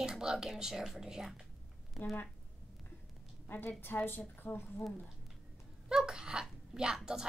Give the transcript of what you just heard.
Ingebroken in mijn server, dus ja. Ja, maar dit huis heb ik gewoon gevonden. Welk Ja, dat